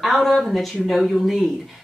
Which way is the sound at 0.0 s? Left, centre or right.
Centre.